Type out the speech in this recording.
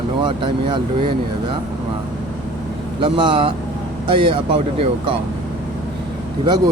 လုံးဝတိုင်ပင်ကလွဲနေတယ်ဗျာ။ဟိုမှာလက်မအဲ့ရဲ့အပေါက်တက်တက်ကိုကောက်ဒီဘက်ကို။